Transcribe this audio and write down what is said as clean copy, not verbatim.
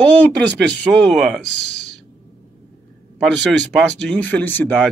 Outras pessoas para o seu espaço de infelicidade.